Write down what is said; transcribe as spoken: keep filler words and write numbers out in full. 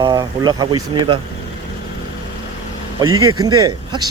올라가고 있습니다. 어, 이게 근데 확실히.